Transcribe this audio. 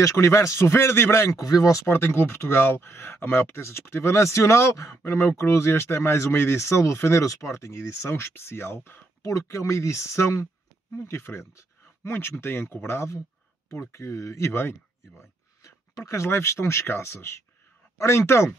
Com o universo verde e branco, viva o Sporting Clube Portugal, a maior potência desportiva nacional. Meu nome é o Cruz e esta é mais uma edição do Defender o Sporting, edição especial, porque é uma edição muito diferente. Muitos me têm cobrado, porque... e bem, porque as lives estão escassas. Ora então,